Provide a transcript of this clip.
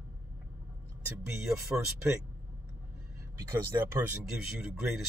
to be your first pick, because that person gives you the greatest.